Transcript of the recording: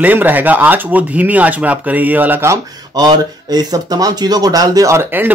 Flame रहेगा आंच, वो धीमी आंच में आप करें ये वाला काम। और इस सब तमाम चीजों को डाल दें और एंड।